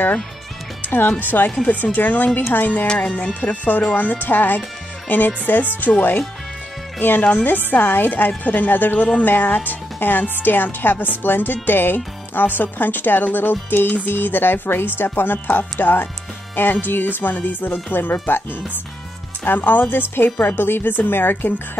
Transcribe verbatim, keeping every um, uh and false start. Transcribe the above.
Um, so I can put some journaling behind there and then put a photo on the tag, and it says joy. And on this side, I put another little mat and stamped have a splendid day. Also punched out a little daisy that I've raised up on a puff dot and used one of these little glimmer buttons. Um, all of this paper, I believe, is American